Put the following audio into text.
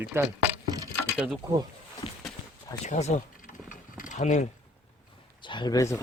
일단 넣고 다시 가서 바늘 잘 매서.